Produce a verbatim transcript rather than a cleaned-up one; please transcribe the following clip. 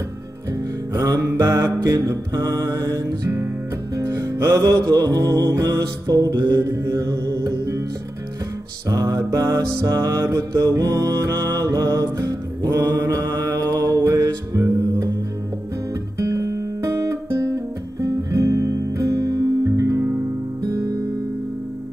I'm back in the pines of Oklahoma's folded hills, side by side with the one I love, the one I always will.